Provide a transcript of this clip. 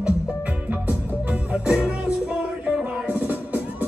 Latinos for your rights.